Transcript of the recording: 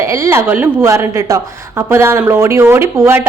എല്ലാ കൊല്ലം പോവാറുണ്ട് കേട്ടോ. അപ്പോൾ ഇതാ നമ്മൾ ഓടി ഓടി പോവാട്ടോ.